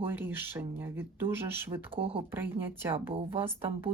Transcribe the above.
Рішення, від дуже швидкого прийняття, бо у вас там буде.